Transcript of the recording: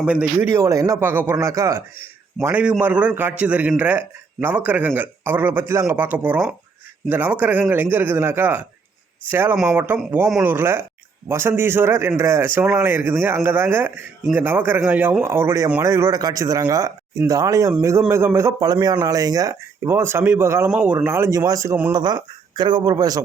நம்ம இந்த வீடியோவில் என்ன பார்க்க போகிறோம்னாக்கா, மனைவிமார்களுடன் காட்சி தருகின்ற நவக்கிரகங்கள் அவர்களை பற்றி தான் அங்கே பார்க்க போகிறோம். இந்த நவக்கிரகங்கள் எங்கே இருக்குதுனாக்கா, சேலம் மாவட்டம் ஓமலூரில் வசந்தீஸ்வரர் என்ற சிவனாலயம் இருக்குதுங்க. அங்கே தாங்க இங்கே நவக்கிரகங்கள் யாவும் அவர்களுடைய மனைவிகளோட காட்சி தராங்க. இந்த ஆலயம் மிக மிக மிக பழமையான ஆலயங்க. இப்போ சமீப காலமாக ஒரு 4-5 மாதத்துக்கு முன்னே தான் கிரகப்பிரவேசம்.